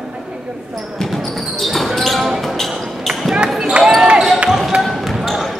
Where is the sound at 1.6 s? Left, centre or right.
Centre.